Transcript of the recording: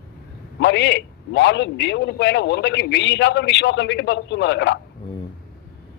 మరి వాళ్ళు దేవుని పైన 100కి 1000% విశ్వాసం పెట్టి బతుకుతున్నారు అక్కడ.